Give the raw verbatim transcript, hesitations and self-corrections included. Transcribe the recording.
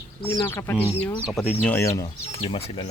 Yung mga kapatid Mm, nyo. Kapatid nyo, ayun oh. Lima sila.